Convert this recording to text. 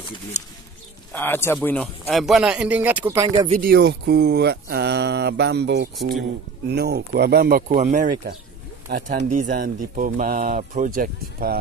Ah, chabwino. Bwana, ndingati kupanga video ku bambo ku, no, ku abambo ku America athandiza ndipo ma project pa.